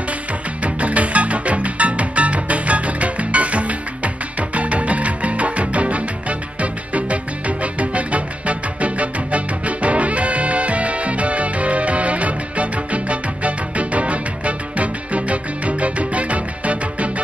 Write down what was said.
(no speech)